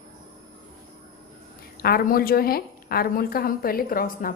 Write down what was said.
आर्मोल जो है, आर्मोल का हम पहले क्रॉस नाप।